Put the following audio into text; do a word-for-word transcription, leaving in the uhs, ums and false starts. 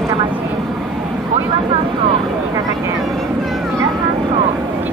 埼玉市、小岩山荘新潟県、皆山荘。